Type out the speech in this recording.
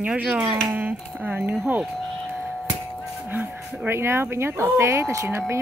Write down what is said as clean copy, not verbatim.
Nyob zoo, New Hope. Right now peb nyob tom teb, tam sim no peb.